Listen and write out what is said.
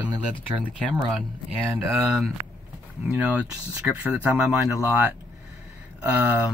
Led to turn the camera on, and you know, it's just a scripture that's on my mind a lot.